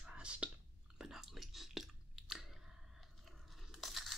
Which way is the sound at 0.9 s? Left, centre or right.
Centre.